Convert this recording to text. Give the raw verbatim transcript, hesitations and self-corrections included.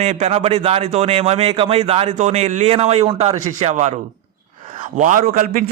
పెనబడి, దానితోనే మమేకమై, దానితోనే లీనమై ఉంటారు శిష్య. వారు వారు కల్పించిన.